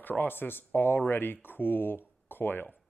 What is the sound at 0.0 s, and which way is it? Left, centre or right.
Speech, left.